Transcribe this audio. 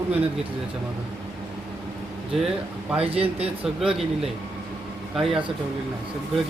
मेहनत घेतली त्याच्यामागं. जे पाहिजे ते सगळं केलेलं आहे, काही असं ठेवलेलं नाही, सगळं.